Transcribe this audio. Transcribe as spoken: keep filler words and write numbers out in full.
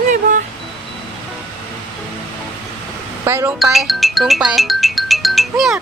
ไงบ่ ไปลงไป ลงไป ไม่อยาก